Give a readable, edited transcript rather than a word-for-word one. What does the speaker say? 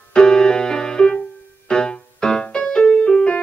(no speech)